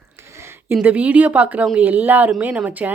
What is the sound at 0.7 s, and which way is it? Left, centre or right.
Speech, right.